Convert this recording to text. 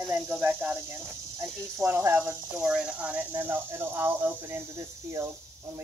And then go back out again. And each one will have a door on it, and then it'll all open into this field when we